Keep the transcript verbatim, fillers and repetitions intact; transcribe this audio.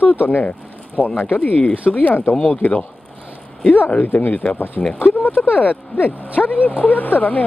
するとね、こんな距離すぐやんと思うけど、いざ歩いてみるとやっぱしね、車とかね、チャリンコやったらね、